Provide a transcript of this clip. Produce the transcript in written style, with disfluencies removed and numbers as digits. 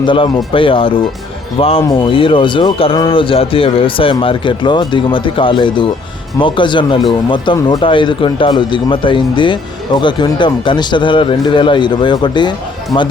136. వాము ఈరోజు కర్నూలు జాతీయ వ్యవసాయ మార్కెట్లో దిగుమతి కాలేదు. మొక్కజొన్నలు మొత్తం 105 క్వింటాలు దిగుమతి అయింది. ఒక క్వింటం కనిష్ట ధర 2021.